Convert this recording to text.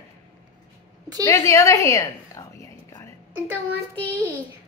There's the other hand. Oh yeah, you got it. I don't want these.